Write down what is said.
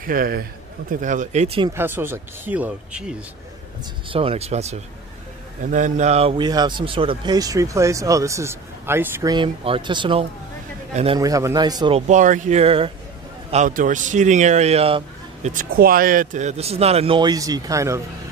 Okay, I don't think they have the 18 pesos a kilo. Jeez, that's so inexpensive. And then we have some sort of pastry place. Oh, this is ice cream, artisanal. And then we have a nice little bar here, outdoor seating area. It's quiet. This is not a noisy kind of